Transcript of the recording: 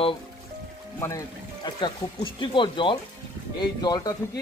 মানে একটা খুব পুষ্টিকর জল। এই জলটা থেকে।